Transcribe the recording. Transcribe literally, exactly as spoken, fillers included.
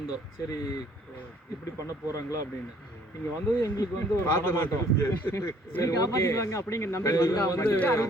வந்தோம். சரி, எப்படி பண்ண போறாங்களோ அப்படின்னு. இங்க வந்தது எங்களுக்கு வந்து ஒரு மனமாற்றம். சரி, ஓகே. காப்பாத்திடுவாங்க அப்படிங்கிற நம்பிக்கை வந்து வந்து.